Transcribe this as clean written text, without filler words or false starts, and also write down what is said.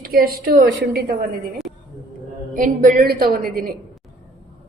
ಅಷ್ಟು ಶುಂಠಿ ತೊಗೊಂಡಿದ್ದೀನಿ, 8 ಬೆಳ್ಳುಳ್ಳಿ ತೊಗೊಂಡಿದ್ದೀನಿ.